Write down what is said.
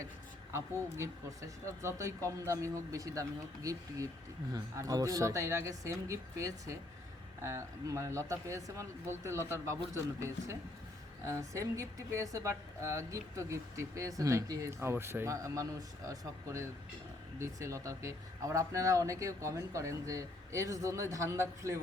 আপু গিফট করছে, সেটা যতই কম দামি হোক বেশি দামি হোক, গিফট গিফট। আর যদিও লতা এর আগে সেম গিফট পেয়েছে, মানে লতা পেয়েছে মানে বলতে লতার বাবুর জন্য পেয়েছে, সেম গিফটই পেয়েছে, বাট গিফট তো গিফটই পেয়েছে, তাই কি হয়েছে? অবশ্যই। মানুষ শখ করে দিচ্ছে লতাকে। আবার আপনারা অনেকে কমেন্ট করেন যে এর জন্যই ধান্দা খুলে।